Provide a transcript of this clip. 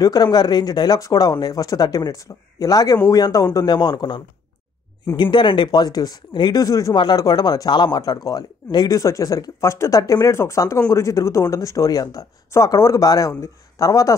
త్రివిక్రమ్ గారి range dialogues కూడా ఉన్నాయి ఫస్ట్ 30 మినిట్స్లో. ఇలాగే మూవీ అంతా ఉంటుందేమో అనుకున్నాను. ఇంకింతేనండి పాజిటివ్స్. నెగిటివ్స్ గురించి మాట్లాడుకోవాలంటే మనం చాలా మాట్లాడుకోవాలి. నెగిటివ్స్ వచ్చేసరికి ఫస్ట్ 30 మినిట్స్ ఒక సంతకం గురించి తిరుగుతూ ఉంటుంది స్టోరీ అంతా. సో అక్కడ వరకు బాగానే ఉంది. తర్వాత